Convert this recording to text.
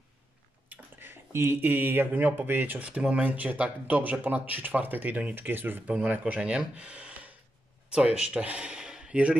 I jakbym miał powiedzieć, w tym momencie tak dobrze ponad 3/4 tej doniczki jest już wypełnione korzeniem. Co jeszcze? Jeżeli